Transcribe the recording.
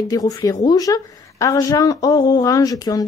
Des reflets rouges, argent, or, orange qui ont